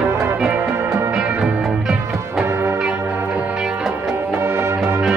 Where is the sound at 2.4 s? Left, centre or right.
Right.